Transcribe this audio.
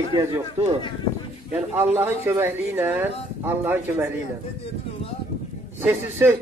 Ehtiyac yoxdur. Yəni Allahın köməkliyi ilə, Allahın köməkliyi ilə. Sesil.